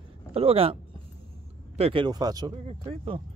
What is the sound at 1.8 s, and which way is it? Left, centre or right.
Speech, right.